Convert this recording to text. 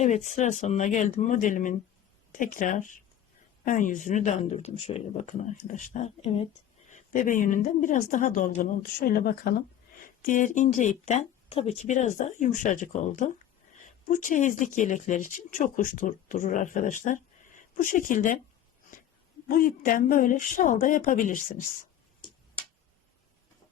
Evet, sıra sonuna geldim. Modelimin tekrar ön yüzünü döndürdüm. Şöyle bakın arkadaşlar. Evet. Bebe yününden biraz daha dolgun oldu. Şöyle bakalım. Diğer ince ipten tabii ki biraz daha yumuşacık oldu. Bu çeyizlik yelekler için çok hoş durur arkadaşlar. Bu şekilde bu ipten böyle şal da yapabilirsiniz.